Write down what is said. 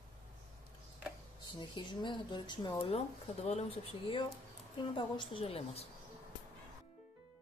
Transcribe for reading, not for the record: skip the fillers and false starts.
Συνεχίζουμε, θα το ρίξουμε όλο, θα το βάλουμε στο ψυγείο πριν να παγώσει το ζελέ μας.